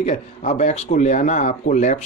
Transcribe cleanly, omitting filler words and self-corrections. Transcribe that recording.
ठीक है, अब x को ले आना आपको लेफ्ट।